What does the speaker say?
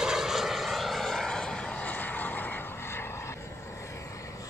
(no speech)